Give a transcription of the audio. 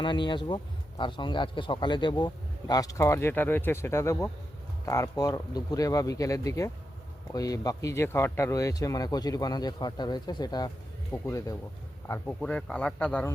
নিয়ে আসবো, তার সঙ্গে আজকে সকালে দেবো ডাস্ট খাবার যেটা রয়েছে সেটা দেবো, তারপর দুপুরে বা বিকেলের দিকে ওই বাকি যে খাবারটা রয়েছে, মানে কচুরিপানা যে খাবারটা রয়েছে সেটা পুকুরে দেবো। আর পুকুরের কালারটা দারুণ।